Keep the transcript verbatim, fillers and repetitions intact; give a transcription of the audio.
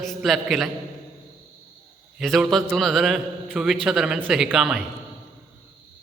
Slab केला आहे. हे जवळपास दोन हजार चोवीसच्या दरम्यानचं हे काम आहे.